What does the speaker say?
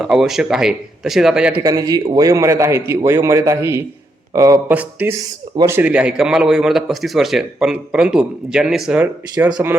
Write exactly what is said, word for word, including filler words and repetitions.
आवश्यक आहे. तसेच आता या ठिकाणी जी वयोमर्यादा आहे, ती वयोमर्यादा ही पस्तीस वर्ष दिली आहे. कमाल वयोमर्यादा पस्तीस वर्ष, पण परंतु ज्यांनी शहर शहर समन्वय.